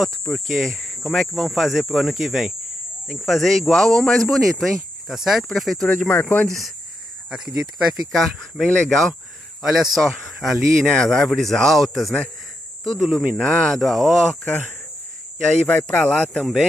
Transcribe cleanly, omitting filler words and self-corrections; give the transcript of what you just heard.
Porque como é que vão fazer pro ano que vem? Tem que fazer igual ou mais bonito, hein? Tá certo, Prefeitura de Marcondes? Acredito que vai ficar bem legal. Olha só ali, né? As árvores altas, né? Tudo iluminado, a oca. E aí vai para lá também.